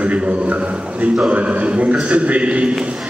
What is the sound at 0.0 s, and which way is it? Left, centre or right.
Speech, right.